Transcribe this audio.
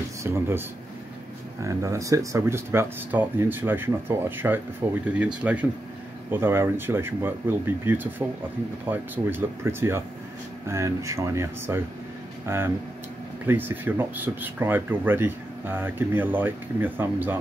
Cylinders. And that's it. So we're just about to start the insulation. I thought I'd show it before we do the insulation. Although our insulation work will be beautiful, I think the pipes always look prettier and shinier. So please, if you're not subscribed already, give me a like, give me a thumbs up.